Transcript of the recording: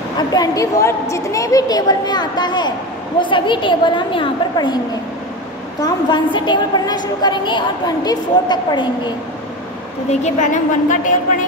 अब 24 जितने भी टेबल में आता है वो सभी टेबल हम यहाँ पर पढ़ेंगे। तो हम 1 से टेबल पढ़ना शुरू करेंगे और 24 तक पढ़ेंगे। तो देखिए पहले हम 1 का टेबल पढ़ेंगे।